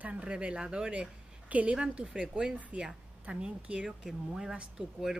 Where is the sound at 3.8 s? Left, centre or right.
Centre.